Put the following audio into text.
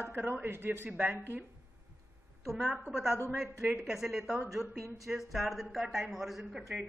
बात कर रहा हूँ HDFC bank की। तो मैं आपको बता दूं मैं ट्रेड कैसे लेता हूं। जो 3, 6, 4 दिन का टाइम हॉरिजन का ट्रेड।